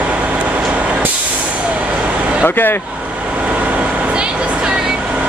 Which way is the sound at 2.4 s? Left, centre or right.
Left.